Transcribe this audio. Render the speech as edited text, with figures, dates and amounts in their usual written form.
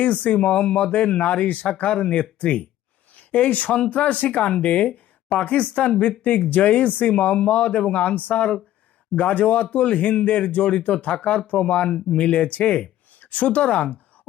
জৈশ-ই মোহাম্মদের নারী শাখার নেত্রী। এই সন্ত্রাসী কাণ্ডে পাকিস্তান ভিত্তিক জৈশ-ই মোহাম্মদ এবং আনসার গাজওয়াতুল হিন্দের জড়িত থাকার প্রমাণ মিলেছে। সুতরাং